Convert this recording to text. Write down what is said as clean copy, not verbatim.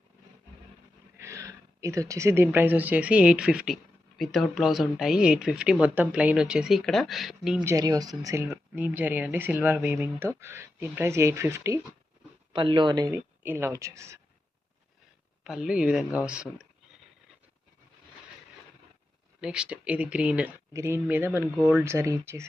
ఇది వచ్చేసి దీని ప్రైస్ వచ్చేసి 850. వితౌట్ బ్లౌజ్ ఉంటాయి, 850. మొత్తం ప్లెయిన్ వచ్చేసి ఇక్కడ నీమ్ జరీ వస్తుంది, సిల్వర్ నీమ్ జరీ అండి, సిల్వర్ వీవింగ్తో. దీని ప్రైస్ 850. పళ్ళు అనేది ఇలా వచ్చేస్తుంది, పళ్ళు ఈ విధంగా వస్తుంది. నెక్స్ట్ ఇది గ్రీన్, గ్రీన్ మీద మన గోల్డ్ జరీ ఇచ్చేసి.